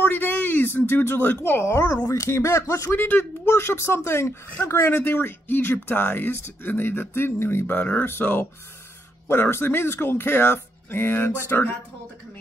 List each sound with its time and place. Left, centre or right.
0.0 s speech: left
3.0 s speech: left